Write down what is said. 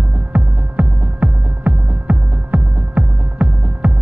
(no speech)